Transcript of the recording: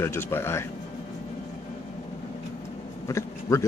Just by eye. Okay, we're good.